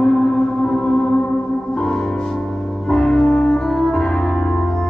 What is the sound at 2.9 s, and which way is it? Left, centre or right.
Music, centre.